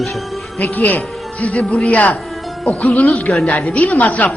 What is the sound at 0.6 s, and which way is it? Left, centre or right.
Speech, left.